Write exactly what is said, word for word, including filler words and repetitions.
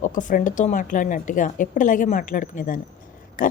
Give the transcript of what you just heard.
ఒక ఫ్రెండ్తో మాట్లాడినట్టుగా ఎప్పుడు ఇలాగే మాట్లాడుకునేదాన్ని. కానీ.